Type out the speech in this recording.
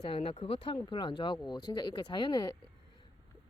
나 그거 타는 거 별로 안 좋아하고 진짜 이렇게 자연에.